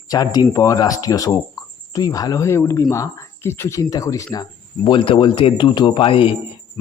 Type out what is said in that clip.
4 দিন পর রাষ্ট্রীয় শোক। তুই ভালো হয়ে উঠবি মা, কিচ্ছু চিন্তা করিস না। বলতে বলতে দ্রুত পায়ে।